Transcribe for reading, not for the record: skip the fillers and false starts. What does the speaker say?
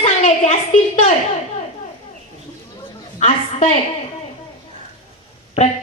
सांगायचे असतील तर असतायत.